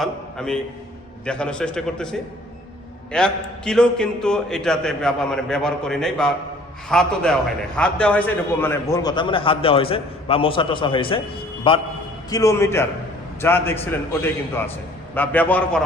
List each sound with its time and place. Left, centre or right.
0.0 s a man's voice: centre